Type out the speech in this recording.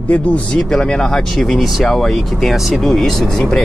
Deduzi pela minha narrativa inicial aí que tenha sido isso, desempregado.